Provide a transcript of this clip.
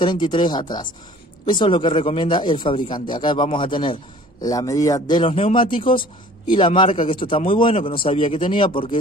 33 atrás. Eso es lo que recomienda el fabricante. Acá vamos a tener la medida de los neumáticos y la marca, que esto está muy bueno, que no sabía que tenía, porque